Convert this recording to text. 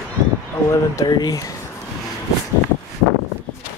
11:30.